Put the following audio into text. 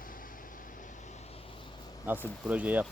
Nasıl bir proje yapsak.